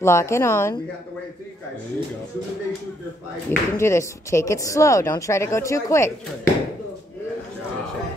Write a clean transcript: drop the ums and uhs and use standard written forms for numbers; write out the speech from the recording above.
Lock it on. We have to wait until you guys shoot. As soon as they shoot their five. You can do this. Take it slow. Don't try to go too quick.